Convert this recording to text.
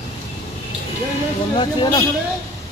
बोलना चाहिए ना।